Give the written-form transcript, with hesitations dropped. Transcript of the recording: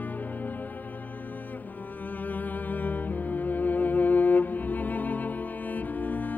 (no speech)